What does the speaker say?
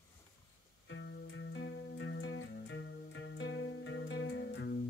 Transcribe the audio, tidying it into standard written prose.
(no speech)